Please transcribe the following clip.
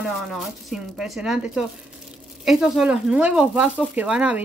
No, no, esto es impresionante. Estos son los nuevos vasos que van a venir.